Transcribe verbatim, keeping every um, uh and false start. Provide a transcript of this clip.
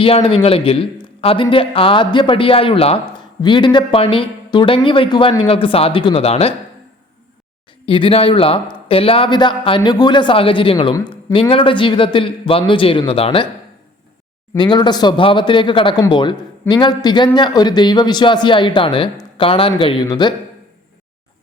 ആണ് നിങ്ങളെങ്കിൽ അതിന്റെ ആദ്യ പടിയായുള്ള വീടിന്റെ പണി തുടങ്ങി വയ്ക്കുവാൻ നിങ്ങൾക്ക് സാധിക്കുന്നതാണ്. ഇതിനായുള്ള എല്ലാവിധ അനുകൂല സാഹചര്യങ്ങളും നിങ്ങളുടെ ജീവിതത്തിൽ വന്നു ചേരുന്നതാണ്. നിങ്ങളുടെ സ്വഭാവത്തിലേക്ക് കടക്കുമ്പോൾ നിങ്ങൾ തികഞ്ഞ ഒരു ദൈവവിശ്വാസിയായിട്ടാണ് കാണാൻ കഴിയുന്നത്.